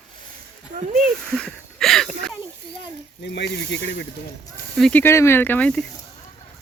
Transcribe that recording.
नाही माहिती, विकीकडे भेटेल तुम्हाला. विकीकडे मिळेल का माहिती?